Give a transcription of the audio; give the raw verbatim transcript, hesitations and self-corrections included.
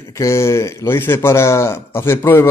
Que lo hice para hacer pruebas.